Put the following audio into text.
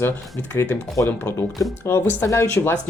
Відкритим кодом продукти, виставляючи власні.